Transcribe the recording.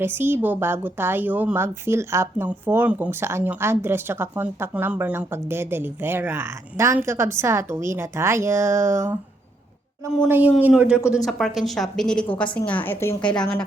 Resibo bago tayo mag-fill up ng form kung saan yung address tsaka contact number ng pagde-deliveran. Done, kakabsat, uwi na tayo. Lang muna yung in-order ko dun sa ParknShop. Binili ko kasi nga ito yung kailangan na.